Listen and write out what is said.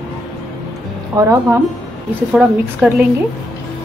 और अब हम इसे थोड़ा मिक्स कर लेंगे।